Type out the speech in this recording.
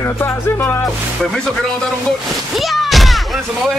No estás haciendo nada. Permiso, quiero anotar un gol. ¡Ya! Por eso no dejes.